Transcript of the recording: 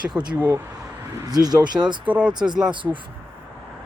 Się chodziło, zjeżdżało się na deskorolce z lasów.